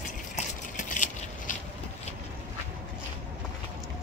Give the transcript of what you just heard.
(no speech)